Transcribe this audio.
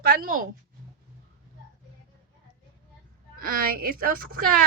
Kan mo? Ay, it's Oscar.